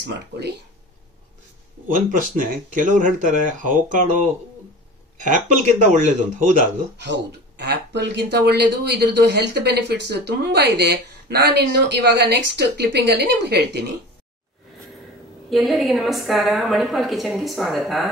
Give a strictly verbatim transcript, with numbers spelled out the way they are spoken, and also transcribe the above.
ಮಾಡ್ಕೊಳ್ಳಿ. ಒಂದ್ ಪ್ರಶ್ನೆ, ಕೆಲವ್ರು ಹೇಳ್ತಾರೆ ಅವಕಾಡೋ ಆಪಲ್ಗಿಂತ ಒಳ್ಳೇದು ಅಂತ, ಹೌದಾ ಅದು? ಹೌದು, ಆಪಲ್ಗಿಂತ ಒಳ್ಳೇದು. ಇದ್ರದ್ದು ಹೆಲ್ತ್ ಬೆನಿಫಿಟ್ಸ್ ತುಂಬಾ ಇದೆ. ನಾನಿನ್ನು ಇವಾಗ ನೆಕ್ಸ್ಟ್ ಕ್ಲಿಪ್ಪಿಂಗ್ ಅಲ್ಲಿ ನಿಮ್ಗೆ ಹೇಳ್ತೀನಿ. ಎಲ್ಲರಿಗೆ ನಮಸ್ಕಾರ, ಮಣಿಪಾಲ್ ಕಿಚನ್ಗೆ ಸ್ವಾಗತ.